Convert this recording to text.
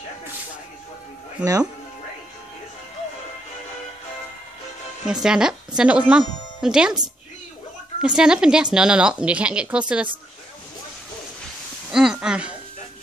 No? You stand up? Stand up with Mom and dance. You stand up and dance. No, no, no. You can't get close to this. Mm-mm.